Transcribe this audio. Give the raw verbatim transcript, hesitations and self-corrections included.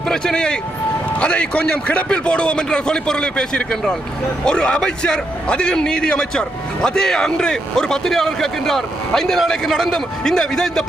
பிரச்சனையை அதை கொஞ்சம் கிடப்பில் போடுவோம் என்ற தொழிற்பொருளில் பேசியிருக்கின்றார் ஒரு அமைச்சர், அதிகம் நீதி அமைச்சர். அதே அன்று ஒரு பத்திரிகையாளர் கேட்கின்றார், ஐந்து நாளைக்கு நடந்த இந்த இதை இந்த.